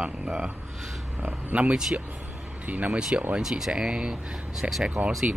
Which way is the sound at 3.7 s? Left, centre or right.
Right.